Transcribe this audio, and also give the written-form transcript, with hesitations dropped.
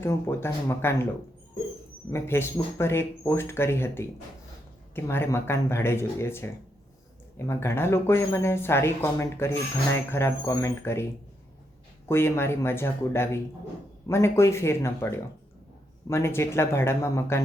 કે હું પોતાનું મકાન લઉં. મેં ફેસબુક પર એક પોસ્ટ કરી હતી કે મારે મકાન ભાડે જોઈએ છે. એમાં ઘણા લોકોએ મને સારી કોમેન્ટ કરી, ઘણાએ ખરાબ કોમેન્ટ કરી, કોઈએ મારી મજાક ઉડાવી. મને કોઈ ફેર ન પડ્યો. મને જેટલા ભાડામાં મકાન.